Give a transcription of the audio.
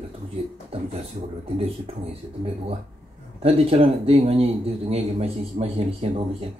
ཐུགས་རྗེ་དམ་བཅའ་ཟེར་བ་རེད། དེ་འདྲས་སུ་འཁྲུངས་ཡིན་ཟེར་དེ་འདྲས་འདུག་བ། ད་འདི་ཁྱེད་རང་འདི་ང་གཉིས་འདི་ངས་ཀྱི་མ་ཤེས་མ་ཤེས་ལ་ཤེས་མདོག་མདོག་བྱས།